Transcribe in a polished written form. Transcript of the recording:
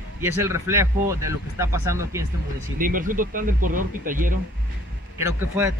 Y es el reflejo de lo que está pasando aquí en este municipio. La inversión total del corredor pitayero creo que fue de